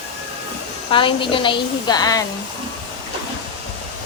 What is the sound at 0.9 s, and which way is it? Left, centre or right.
A woman's voice, centre.